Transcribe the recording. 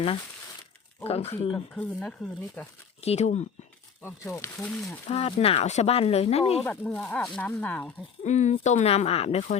นะ โอ้ กลางคืน กลางคืนนะ คืนนี้กะ กี่ทุ่ม ออก 2 ทุ่มเนี่ย พาดหนาวสะบั้นเลยนะนี่ โอ้ บัดเมืออาบน้ำหนาว ต้มน้ำอาบได้ค่อย